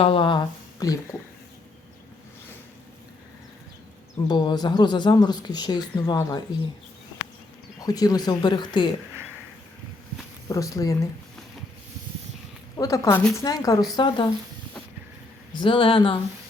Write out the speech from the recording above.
Плівку. Бо загроза заморозків ще існувала і хотілося вберегти рослини. Отака міцненька розсада, зелена.